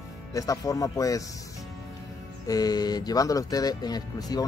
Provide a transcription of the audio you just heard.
De esta forma, pues, llevándole a ustedes en exclusiva.